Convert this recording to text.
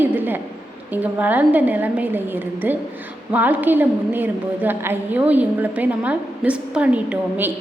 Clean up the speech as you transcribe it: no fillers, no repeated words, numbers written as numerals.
இதில் நீங்கள் வளர்ந்த நிலமையில இருந்து வாழ்க்கையில் முன்னேறும்போது, ஐயோ இவங்களை போய் நம்ம மிஸ் பண்ணிட்டோமே.